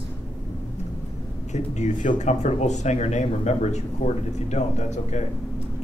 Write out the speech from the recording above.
Do you feel comfortable saying her name? Remember, it's recorded. If you don't, that's okay.